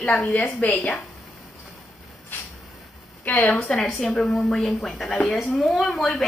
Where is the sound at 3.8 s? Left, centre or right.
Centre.